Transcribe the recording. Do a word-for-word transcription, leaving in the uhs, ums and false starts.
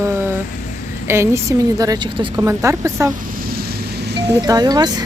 Енісі. Мені, до речі, хтось коментар писав. Вітаю вас.